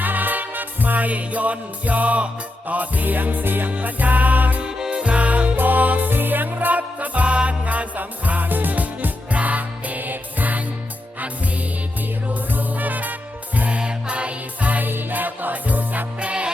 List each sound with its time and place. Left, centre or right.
0.0 s music: right
3.8 s music: right
4.6 s music: right
5.5 s music: right
12.3 s music: right
13.7 s music: right
14.8 s music: right
16.2 s music: right